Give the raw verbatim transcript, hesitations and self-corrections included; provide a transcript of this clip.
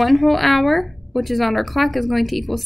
One whole hour, which is on our clock, is going to equal